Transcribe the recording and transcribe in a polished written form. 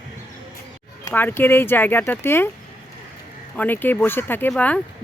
পার্কের এই জায়গাটাতে অনেকেই বসে থাকে বা।